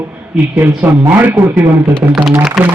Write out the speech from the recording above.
ಈ ಕೆಲಸ ಮಾಡಿಕೊಡ್ತೀವಿ ಅಂತಕ್ಕಂಥ ಮಾತನ್ನು.